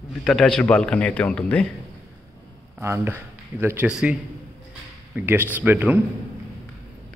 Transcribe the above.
With attached balcony అయితే ఉంటుంది. And ఇది వచ్చేసి గెస్ట్స్ బెడ్రూమ్.